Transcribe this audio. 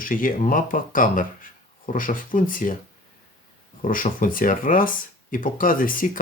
Ще є мапа камер. Хороша функція. Хороша функція. Раз. І показує всі.